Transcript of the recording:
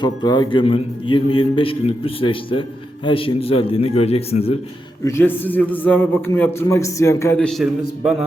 Toprağa gömün. 20-25 günlük bir süreçte her şeyin düzeldiğini göreceksinizdir. Ücretsiz yıldızname bakımı yaptırmak isteyen kardeşlerimiz bana